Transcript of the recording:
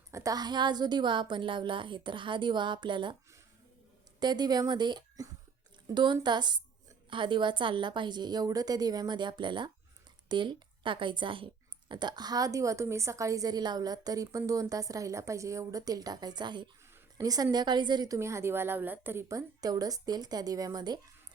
आता हा जो दिवा आपण लावला आहे तर हा दिवा आपल्याला त्या दिव्यामध्ये 2 तास हा दिवा चालला पाहिजे, एवढं त्या दिव्यामध्ये आपल्याला तेल टाकायचं आहे. आता हा दिवा तुम्ही सकाळी जरी लावला तरी पण 2 तास राहिला पाहिजे एवढं तेल टाकायचं आहे आणि संध्याकाळी जरी तुम्ही हा दिवा लावला तरी पण तेवढंच तेल त्या दिव्यामध्ये.